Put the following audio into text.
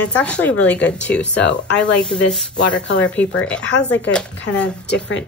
It's actually really good too. So I like this watercolor paper. It has like a kind of different